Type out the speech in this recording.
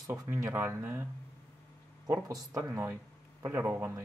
Часов минеральные, корпус стальной, полированный.